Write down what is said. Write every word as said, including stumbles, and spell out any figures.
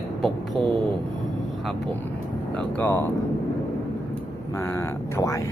ปกโพ ครับผม แล้วก็ มาถวาย